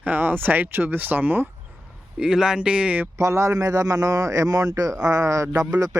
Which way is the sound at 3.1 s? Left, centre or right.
Right.